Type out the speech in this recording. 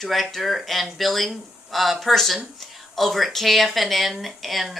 Director and billing person over at KFNN and